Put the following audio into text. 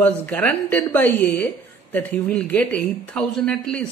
Was guaranteed by A that he will get 8,000 at least.